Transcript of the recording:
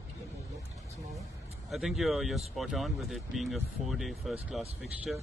It will look tomorrow? I think you're spot on with it being a 4-day first-class fixture.